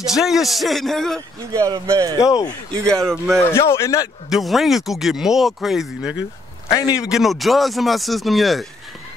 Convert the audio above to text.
Genius shit, nigga. You got a man. Yo. You got a man. Yo, and that the ring is gonna get more crazy, nigga. I ain't even get no drugs in my system yet.